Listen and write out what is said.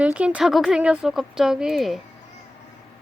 긁힌 자국 생겼어, 갑자기.